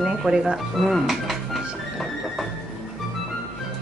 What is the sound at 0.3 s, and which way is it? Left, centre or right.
Speech, centre.